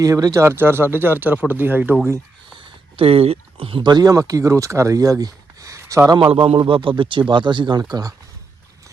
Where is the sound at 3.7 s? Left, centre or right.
Right.